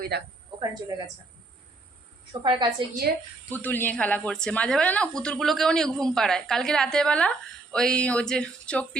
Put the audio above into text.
ওই দেখো ওখানে চলে গেছে, সোফার কাছে গিয়ে পুতুল নিয়ে খেলা করছে। মাঝে মাঝে না পুতুলগুলোকেও নিয়ে ঘুম পাড়ায়। কালকে রাতের বেলা ওই যে চোখ।